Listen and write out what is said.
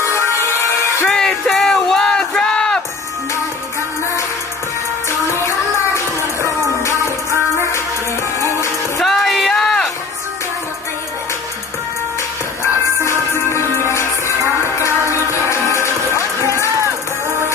3, 2, 1, drop! 다이아!